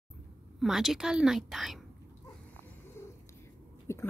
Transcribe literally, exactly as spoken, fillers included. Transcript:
Magical nighttime with